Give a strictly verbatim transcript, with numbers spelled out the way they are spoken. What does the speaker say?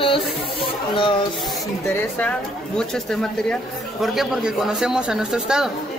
Nos interesa mucho esta materia. ¿Por qué? Porque conocemos a nuestro estado.